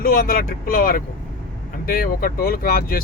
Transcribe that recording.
200 ట్రిప్పుల వరకు, అంటే ఒక టోల్ క్రాస్.